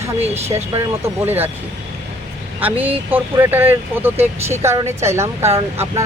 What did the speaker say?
আমি শেষবারের মতো বলে রাখি, আমি কর্পোরেটরের পদত্যাগ সেই কারণে চাইলাম, কারণ আপনারা।